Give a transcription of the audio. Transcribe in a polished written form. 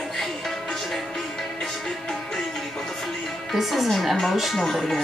This is an emotional video.